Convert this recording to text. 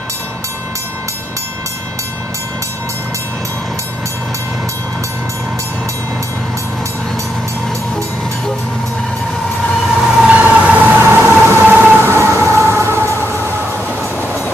(no speech)